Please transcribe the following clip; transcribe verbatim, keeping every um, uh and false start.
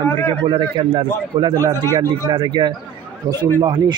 Birga bo'lar ekanlar, bo'ladilar deganliklariga Rasulullohning.